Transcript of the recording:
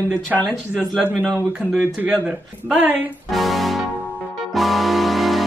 The challenge, just let me know and we can do it together. Bye!